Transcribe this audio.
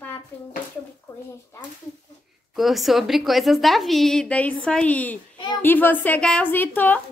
Para aprender sobre coisas da vida. Sobre coisas da vida, isso aí. E você, Gaelzito?